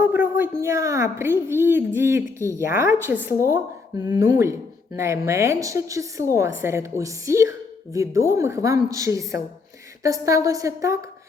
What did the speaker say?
Доброго дня! Привіт, дітки! Я число 0, найменше число серед усіх відомих вам чисел. Та сталося так,